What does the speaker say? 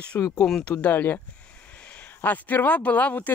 Большую комнату дали. А сперва была вот